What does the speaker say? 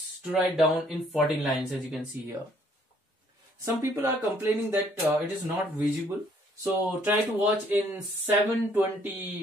To write down in 14 lines, as you can see here. Some people are complaining that it is not visible. So try to watch in 720.